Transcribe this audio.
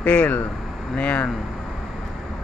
Pill. Ano yan?